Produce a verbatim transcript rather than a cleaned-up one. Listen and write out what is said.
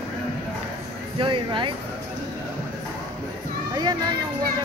Joy, right? Ayan na yung water.